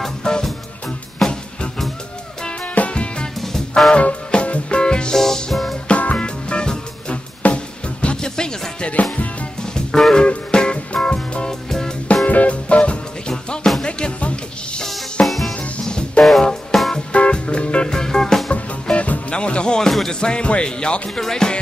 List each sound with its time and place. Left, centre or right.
0.0 s music: centre
2.4 s music: left
3.3 s music: centre
3.9 s music: left; by 5.8 s centre
5.9 s music: left
9.1 s music: left; by 12.3 s centre
12.3 s music: left
15.2 s drum kit: centre
15.8 s music: centre
17.1 s music: left
18.5 s music: left